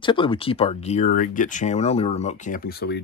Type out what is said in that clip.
Typically we keep our gear, get changed. We normally remote camping, so we